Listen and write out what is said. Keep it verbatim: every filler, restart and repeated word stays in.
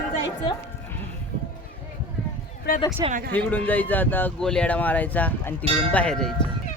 जायचं प्रदक्षिणा. इकडून जायचं आता, गोल्याडा मारायचा आणि तिकडून बाहेर जायचं.